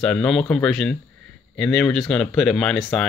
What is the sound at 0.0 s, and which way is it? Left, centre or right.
Speech, centre.